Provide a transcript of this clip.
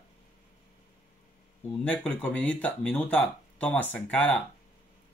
U nekoliko minuta Thomas Sankara.